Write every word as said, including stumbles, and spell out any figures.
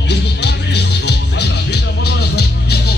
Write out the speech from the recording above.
Disculpame, a Rafita Morro de San Diego.